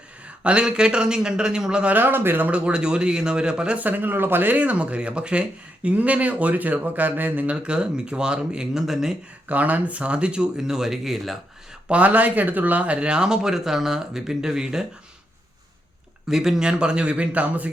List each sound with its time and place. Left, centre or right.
0.4 s speech: centre
1.9 s speech: right
2.5 s speech: centre
3.8 s speech: right
7.5 s speech: centre
9.5 s speech: right; by 11.3 s centre
11.9 s speech: right; by 14.8 s centre
16.3 s speech: centre; by 17.7 s right